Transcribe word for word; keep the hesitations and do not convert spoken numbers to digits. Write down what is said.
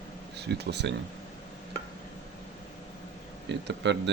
Світло-синій. І тепер.